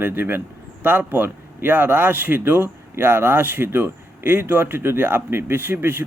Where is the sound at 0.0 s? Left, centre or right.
Right.